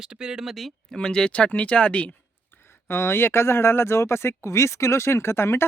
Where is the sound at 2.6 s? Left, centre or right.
Left.